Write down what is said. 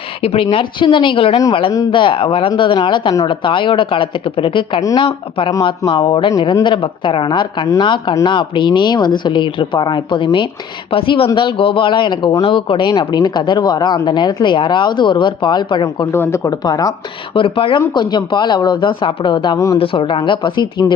இப்படி நற்சிந்தனைகளுடன் வளர்ந்ததுனால தன்னோட தாயோட காலத்துக்கு பிறகு கண்ண பரமாத்மாவோட நிரந்தர பக்தரானார். கண்ணா கண்ணா அப்படின்னே வந்து சொல்லிக்கிட்டு இருப்பாராம். எப்போதுமே பசி வந்தால் கோபாலா எனக்கு உணவு கொடேன் அப்படின்னு கதறுவாராம். அந்த நேரத்தில் யாராவது ஒருவர் பால் பழம் கொண்டு வந்து கொடுப்பாராம். ஒரு பழம் கொஞ்சம் பால் அவ்வளவுதான் சாப்பிடுவதாகவும் வந்து சொல்கிறாங்க. பசி தீர்ந்து.